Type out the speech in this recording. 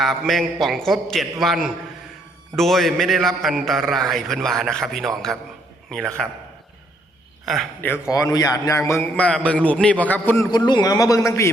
บแมงป่องครบ 7 วัน โดยไม่ได้รับอันตรายเพิ่นว่านะครับ พี่น้องครับนี่แหละครับ อ่ะเดี๋ยวขออนุญาตย่างเบิงมาเบิงรูปนี่บ่ครับคุณลุงเอามาเบิงทั้งพี่